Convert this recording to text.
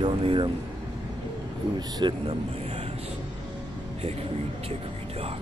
Don't need 'em. Who's sitting on my ass? Hickory dickory dock.